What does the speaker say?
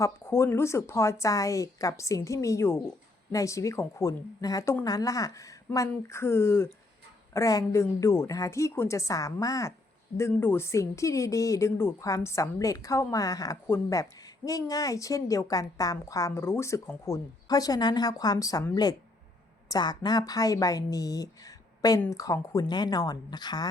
ขอบคุณรู้สึกพอใจกับสิ่งที่มีอยู่ในชีวิตของคุณนะคะ ตรงนั้นล่ะค่ะมันคือ แรงดึงดูดนะคะที่คุณจะสามารถดึงดูดสิ่งที่ดีๆ ดึงดูดความสำเร็จเข้ามาหาคุณแบบง่ายๆ เช่นเดียวกันตามความรู้สึกของคุณ เพราะฉะนั้นนะคะความสำเร็จ จากหน้าไพ่ใบนี้เป็นของคุณแน่นอนนะคะ